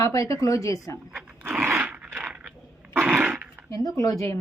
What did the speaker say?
Shop అయితే close చేసాం. ఎందుకు క్లోజ్ చేయం?